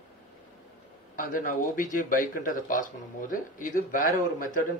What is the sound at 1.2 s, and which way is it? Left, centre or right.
Speech, left.